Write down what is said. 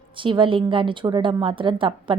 శివలింగాన్ని చూడడం మాత్రం తప్పని.